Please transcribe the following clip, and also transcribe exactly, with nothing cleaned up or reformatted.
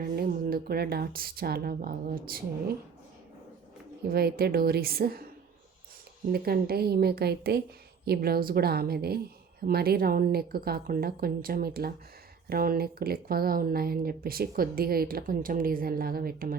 అండి, ముందు కూడా డాట్స్ చాలా బాగా వచ్చాయి. ఇవైతే డోరీస్, ఎందుకంటే ఈమెకైతే ఈ బ్లౌజ్ కూడా ఆమెదే. మరీ రౌండ్ నెక్ కాకుండా కొంచెం ఇట్లా రౌండ్ నెక్లు ఎక్కువగా ఉన్నాయని చెప్పేసి కొద్దిగా ఇట్లా కొంచెం డిజైన్ లాగా పెట్టమని.